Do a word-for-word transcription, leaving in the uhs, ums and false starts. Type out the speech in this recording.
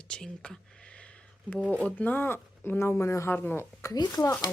Ченька. Бо одна, вона в мене гарно квітла,